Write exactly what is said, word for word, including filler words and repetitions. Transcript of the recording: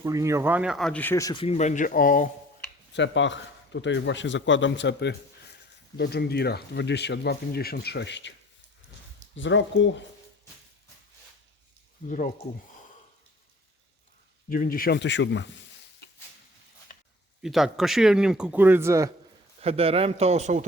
Liniowania, a dzisiejszy film będzie o cepach. Tutaj właśnie zakładam cepy do John Deere'a dwadzieścia dwa pięćdziesiąt sześć. Z roku z roku dziewięćdziesiąty siódmy. I tak, kosiłem nim kukurydzę headerem. To są te